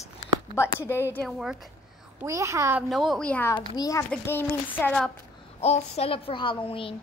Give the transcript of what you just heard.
But today it didn't work. We have, know what we have? We have the gaming setup all set up for Halloween.